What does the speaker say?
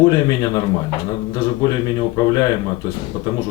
Более-менее нормально, она даже более-менее управляема, то есть потому что.